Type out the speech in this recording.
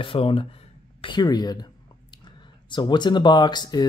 iPhone, period. So what's in the box